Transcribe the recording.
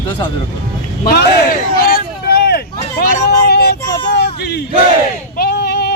साजरं करतो. भारत माता की जय.